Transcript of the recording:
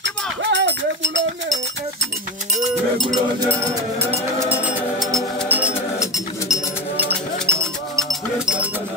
Bebulone. Bebulone.